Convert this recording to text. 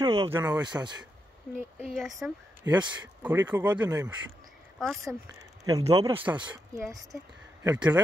Ovde na ovoj stazi? Jesam. Jesi? Koliko godina imaš? 8. Je li dobra staza? Jeste. Je li ti lepo?